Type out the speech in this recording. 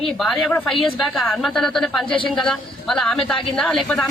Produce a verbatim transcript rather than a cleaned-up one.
మీ భార్య కూడా five years back హనుమంతన్నతోనే పనిచేసింది కదా, మళ్ళీ ఆమె తాగిందా లేకపోతే?